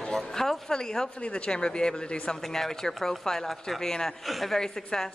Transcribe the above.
Hopefully the Chamber will be able to do something now with your profile after being a very successful.